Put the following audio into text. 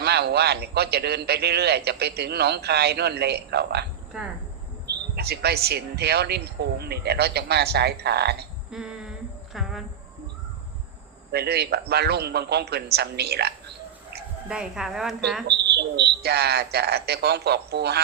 มาเมื่อวานนี่ก็จะเดินไปเรื่อยๆ จะไปถึงหนองคายนู่นแหละเราอะ ค่ะ สิไปเส้นแถวริมโขงนี่แหละ เราจะมาสายถานี่ ค่ะแม่วัน ไปเลยว่าลงเบิ่งของเพิ่นส่ำนี้ล่ะ ได้ค่ะแม่วันคะ เออ จ้า จ้า แต่ของพวกปู่เฮา